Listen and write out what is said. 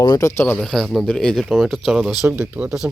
টমেটোর চারা দেখায় আপনাদের। এই যে টমেটোর চারা দর্শক দেখতে পাচ্ছেন।